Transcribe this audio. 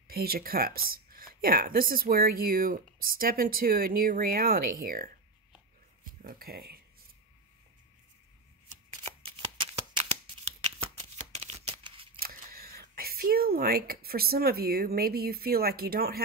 Page of Cups. Yeah, this is where you step into a new reality here. Okay. I feel like for some of you, maybe you feel like you don't